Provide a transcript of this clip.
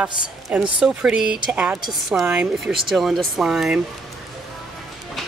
And so pretty to add to slime if you're still into slime.